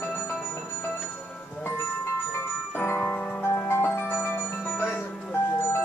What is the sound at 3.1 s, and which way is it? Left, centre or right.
Music, left.